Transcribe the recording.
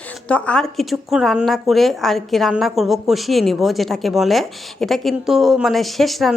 তো আর কিছুক্ষণ রান্না করে আর কি রান্না করব, কষিয়ে নিব যেটাকে বলে। এটা কিন্তু মানে শেষ রান্না।